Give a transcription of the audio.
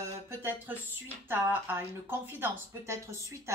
Peut-être suite à une confidence, peut-être suite